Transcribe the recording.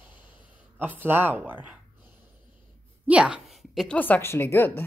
A flower. Yeah, it was actually good.